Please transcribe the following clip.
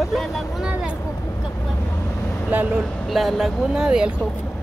La laguna de Aljojuca, Puebla. La laguna de Aljojuca.